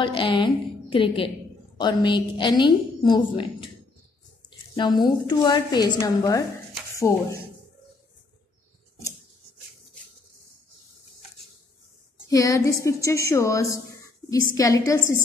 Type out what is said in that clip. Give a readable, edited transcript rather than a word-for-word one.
And cricket or make any movement. Now move toward page number 4. Here this picture shows the skeletal system.